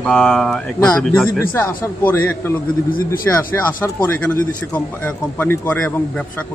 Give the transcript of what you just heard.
বা এক মাসের ভিসা না, ভিজিট ভিসা আসার পরে একটা লোক যদি ভিজিট ভিসা আসে, আসার পরে এখানে যদি সে কোম্পানি করে এবং ব্যবসা।